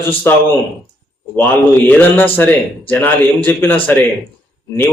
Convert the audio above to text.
చూస్తావు. వాళ్ళు ఏదన్నా సరే, జనాలు ఏం చెప్పినా సరే నీవు.